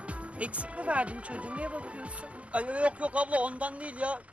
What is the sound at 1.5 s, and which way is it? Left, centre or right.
Speech, right.